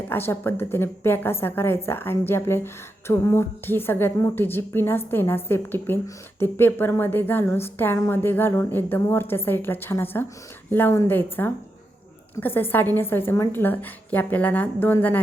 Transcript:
अशा पद्धतीने पॅक असा करायचा आणि जे आपले मोठी सगळ्यात मोठी जी पिन असते ना सेफ्टी पिन, ते पेपरमध्ये घालून स्टँडमध्ये घालून एकदम वरच्या साईडला छान असं लावून द्यायचं. कसं साडी नेसायचं म्हटलं की आपल्याला ना दोन जणांनी.